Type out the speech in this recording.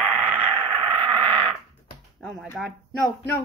Oh my god. No, no.